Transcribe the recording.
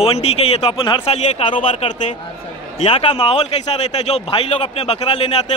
गोवंडी के ये तो अपन हर साल ये कारोबार करते हैं। यहाँ का माहौल कैसा रहता है? जो भाई लोग अपने बकरा लेने आते हैं।